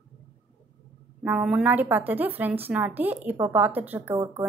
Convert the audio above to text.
நம்ம முன்னாடி பார்த்தது ஃப்ரெஞ்ச் நாட்டு, இப்போ பார்த்துட்ருக்க ஒர்க்.